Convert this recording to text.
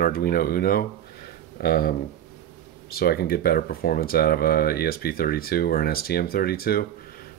Arduino Uno, so I can get better performance out of a ESP32 or an STM32.